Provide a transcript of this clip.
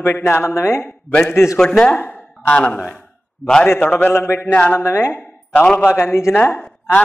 పెట్టిన ఆనందమే, బెల్ట్ తీసుకొట్టినా ఆనందమే, భార్య తొడబెల్లం పెట్టిన ఆనందమే, తమలపాకు అందించిన.